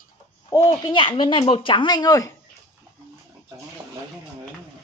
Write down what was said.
Ô, cái nhạn bên này màu trắng anh ơi. Trắng đấy.